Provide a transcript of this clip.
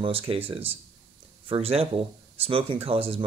Most cases. For example, smoking causes